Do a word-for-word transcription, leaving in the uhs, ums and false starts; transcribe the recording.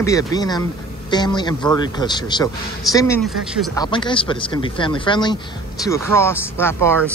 Be a B and M family inverted coaster. So same manufacturer as Alpengeist, but it's gonna be family friendly. Two across, lap bars.